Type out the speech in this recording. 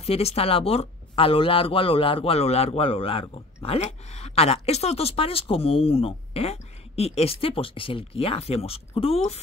Hacer esta labor a lo largo, a lo largo, a lo largo, a lo largo, ¿vale? Ahora, estos dos pares como uno, ¿eh? Y este, pues, es el guía. Hacemos cruz.